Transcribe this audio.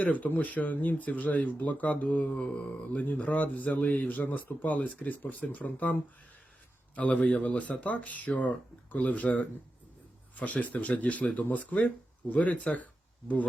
Тому що німці вже і в блокаду Ленінград взяли, і вже наступали скрізь по всім фронтам. Але виявилося так, що коли вже фашисти вже дійшли до Москви, у Вирицях був